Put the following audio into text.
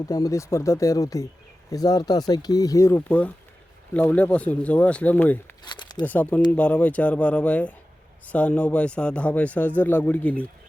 त्यामध्ये स्पर्धा तयार होते. याचा अर्थ असा की हे रोपं लावल्यापासून जवळ असल्यामुळे जसं आपण 12 bye 4, 12 bye 6, 9 bye 6, 10 bye 6 जर लागवड केली.